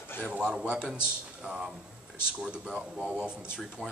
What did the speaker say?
They have a lot of weapons. They scored the ball well from the three-point